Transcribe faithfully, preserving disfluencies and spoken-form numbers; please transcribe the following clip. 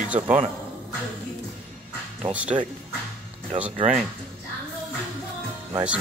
Beads up on it. Don't stick. Doesn't drain. Nice and